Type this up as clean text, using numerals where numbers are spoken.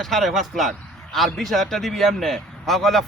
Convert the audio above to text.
5.5 লাখ আর 20,000 টাকা দিবি এমনে। সকলে।